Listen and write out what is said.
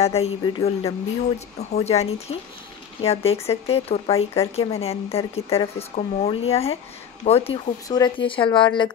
ज़्यादा ये वीडियो लंबी हो जानी थी। ये आप देख सकते हैं, तुरपाई करके मैंने अंदर की तरफ इसको मोड़ लिया है। बहुत ही खूबसूरत ये शलवार लग।